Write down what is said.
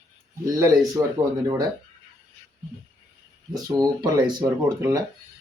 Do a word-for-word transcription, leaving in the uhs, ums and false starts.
നല്ല lace work വന്നിട്ട് ഇവിടെ super lace work കൊടുത്തിട്ടുള്ള.